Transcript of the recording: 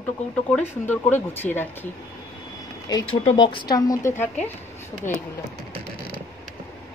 কৌটো করে সুন্দর করে গুছিয়ে রাখি। এই ছোট বক্সটার মধ্যে থাকে শুধু এগুলো।